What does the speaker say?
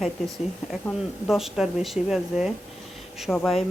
খাইতেছি। এখন 10টার বেশি বাজে। সবাই।